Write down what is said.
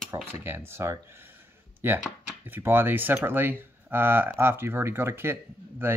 Props again. So yeah, if you buy these separately after you've already got a kit, they